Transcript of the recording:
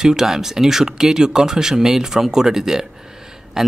Few times and you should get your confirmation mail from GoDaddy there. And